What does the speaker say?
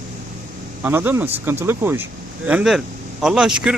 Anladın mı? Sıkıntılı koğuş. Evet. Ender, Allah şükür.